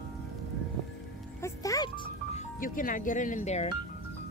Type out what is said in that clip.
What's that? You cannot get it in there.